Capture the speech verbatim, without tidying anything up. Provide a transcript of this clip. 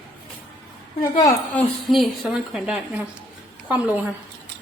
แล้วก็เอานี่สามารถแขวนได้นะครับ คว่ำลงค่ะ